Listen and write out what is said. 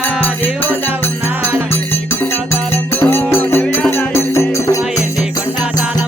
దిగుతా ఉన్నాడు. ఎండి కొండ తాళము. ఎండి కొండ.